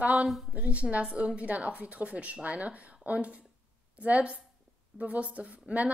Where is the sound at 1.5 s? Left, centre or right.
Right.